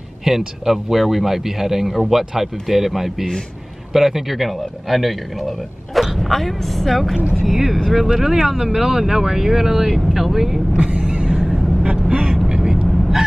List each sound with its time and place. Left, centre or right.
0.2 s a man's voice: centre
11.1 s a sound: right
11.4 s vehicle: centre
12.4 s vehicle: centre
12.8 s vehicle: centre